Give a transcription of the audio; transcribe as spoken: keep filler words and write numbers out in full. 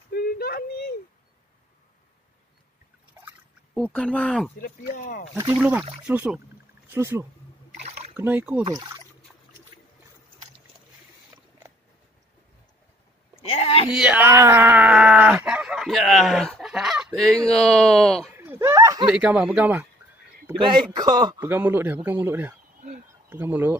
Nani? Bukan bang. Tilapia. Nanti dulu bang. Slow slow. Slow slow. Kena ekor tu. Ya. Ya. Ya. Tengok. Ambil ikan bang, pegang bang. Pegang. Kena ekor. Pegang mulut dia, pegang mulut dia. Pegang mulut.